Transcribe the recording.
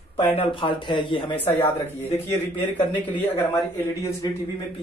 Panel fault है, ये हमेशा याद रखिए। देखिए रिपेयर करने के लिए अगर हमारी LED LCD TV में